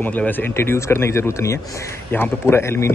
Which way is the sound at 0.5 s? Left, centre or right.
Left.